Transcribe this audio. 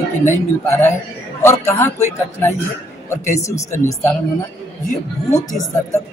कि नहीं मिल पा रहा है और कहाँ कोई कठिनाई है और कैसे उसका निस्तारण होना, ये बूथ स्तर तक।